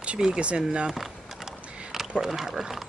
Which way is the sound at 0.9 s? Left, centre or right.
Centre.